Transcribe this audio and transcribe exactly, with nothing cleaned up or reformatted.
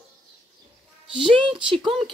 Gente, como que